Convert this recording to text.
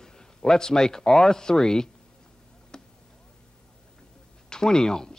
Let's make R3 20 ohms.